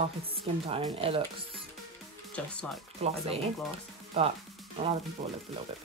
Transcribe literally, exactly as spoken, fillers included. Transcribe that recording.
Darker skin tone, it looks just like glossy, gloss. But a lot of people it looks a little bit.